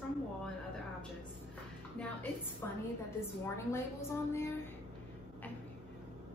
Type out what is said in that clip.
From wall and other objects. Now it's funny that this warning label's on there.